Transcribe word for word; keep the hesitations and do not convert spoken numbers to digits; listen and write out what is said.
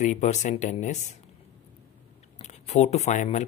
three percent N S, four to five milliliters.